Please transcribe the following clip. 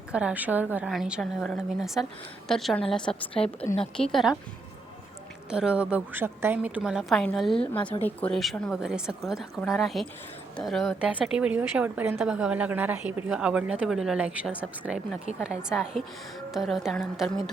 करा, शेअर करा आणि चॅनलवर नवीन असाल तर चॅनलला सबस्क्राईब नक्की करा. तर बघू शकताय, मी तुम्हाला फायनल माझं डेकोरेशन वगैरे सगळं दाखवणार आहे. तर त्यासाठी व्हिडिओ शेवटपर्यंत बघावा लागणार आहे. व्हिडिओ आवडला तर व्हिडिओला like, share, subscribe नक्की करायचा आहे. तर त्यानंतर मी